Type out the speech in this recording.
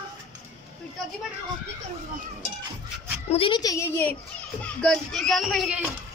फिर तो मैं ड्रॉप नहीं करूंगा। मुझे नहीं चाहिए ये गन। ये गन मिल गई।